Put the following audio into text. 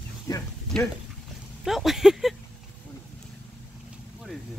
Yeah, yeah. No. What is it?